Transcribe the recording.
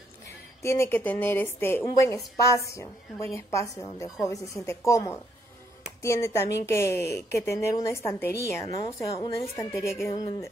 Tiene que tener un buen espacio donde el joven se siente cómodo. Tiene también que tener una estantería, ¿no? O sea, una estantería que un